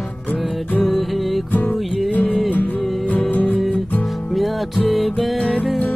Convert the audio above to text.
Prè̤ dố hekhu yě myáhtye bè́ dố.